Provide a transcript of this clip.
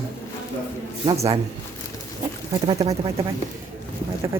Навзаєм. Давай, давай, давай, давай, давай. Давай, давай.